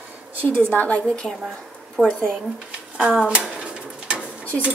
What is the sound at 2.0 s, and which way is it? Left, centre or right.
Speech, right.